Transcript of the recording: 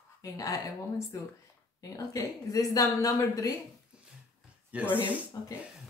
And women's too. Okay, is this number 3 Yes. For him? Okay.